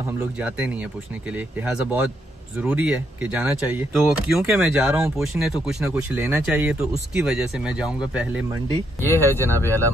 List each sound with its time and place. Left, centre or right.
0.2 s speech: centre
9.0 s speech: centre